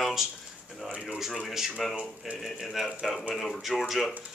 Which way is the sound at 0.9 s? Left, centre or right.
Right.